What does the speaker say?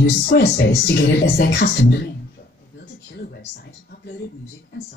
Used Squarespace to get it as their custom domain. They built a killer website, uploaded music, and